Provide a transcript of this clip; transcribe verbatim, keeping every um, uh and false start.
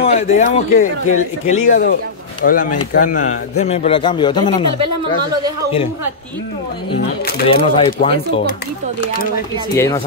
Digamos que, que, el, que el hígado... Hola, mexicana, déjeme por el cambio. Tal vez la mamá lo deja un ratito. Mm, pero ella no sabe cuánto. Es un poquito de agua. Y ella no sabe.